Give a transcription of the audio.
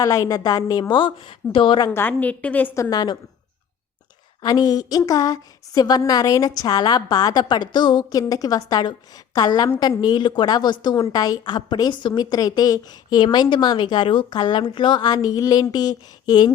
అయిన దాన్నేమో దూరంగా నెట్టివేస్తున్నాను అని ఇంకా శివనారాయణ చాలా బాధపడుతూ కిందకి వస్తాడు. కళ్ళంట నీళ్లు కూడా వస్తూ ఉంటాయి. అప్పుడే సుమిత్ర అయితే, ఏమైంది మావి గారు, కళ్ళంట్లో ఆ నీళ్ళేంటి, ఏం